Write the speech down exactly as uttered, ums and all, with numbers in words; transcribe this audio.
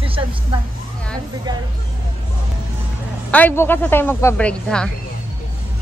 Ay, bukas na tayo magpa-braid, ha?